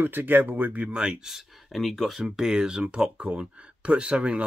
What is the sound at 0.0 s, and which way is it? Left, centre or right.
Speech, right.